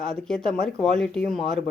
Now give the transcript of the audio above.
அதுக்கேற்ற மாதிரி குவாலிட்டியும் மாறுபடும்.